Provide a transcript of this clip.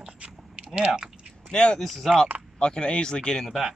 Now that this is up, I can easily get in the back.